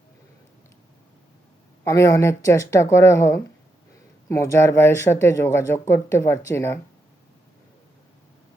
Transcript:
আমি অনেক চেষ্টা করে মোজার ভাইয়ের সাথে যোগাযোগ করতে পারছি না।